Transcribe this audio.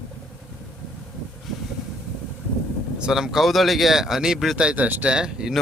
So ನಮ್ಮ ಕೌದಳಿಗೆ ಹನಿ ಬೀಳ್ತೈತೆ ಅಷ್ಟೇ, ಇನ್ನೂ.